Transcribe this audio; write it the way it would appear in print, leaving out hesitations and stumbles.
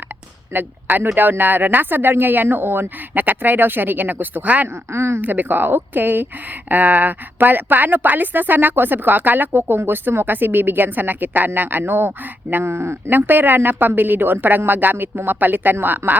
Ano daw, naranasan daw niya yan noon, nakatry daw siya, hindi niya nagustuhan. Sabi ko, "Ah, okay. Paano, paalis na sana ako." Sabi ko, akala ko kung gusto mo kasi bibigyan sana kita ng ano, ng pera na pambili doon, parang magamit mo, mapalitan mo,